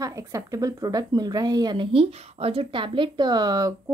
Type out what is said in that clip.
Acceptable product मिल रहा है या नहीं, और जो टैबलेट को।